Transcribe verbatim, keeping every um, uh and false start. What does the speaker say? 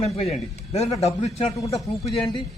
ఎంపిక చేయండి, లేదంటే డబ్బులు ఇచ్చినట్టు ఉంటే ప్రూఫ్ చేయండి.